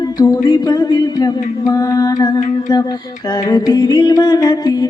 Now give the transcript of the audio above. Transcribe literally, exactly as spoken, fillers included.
துதிப்பதில் பிரம்மானந்தம், கருத்தினில் மனத்தினில்.